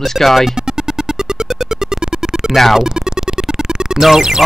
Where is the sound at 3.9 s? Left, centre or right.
Centre.